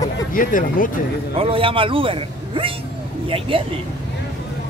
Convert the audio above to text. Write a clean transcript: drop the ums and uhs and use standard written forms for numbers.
10 de la noche. Solo llama al Uber. Y ahí viene.